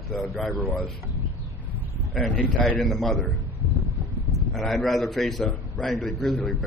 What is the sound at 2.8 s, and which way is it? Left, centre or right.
Speech, centre.